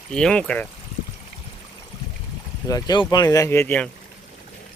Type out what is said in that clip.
એ શું કરે? જો કેવું પાણી જાય ત્યાં.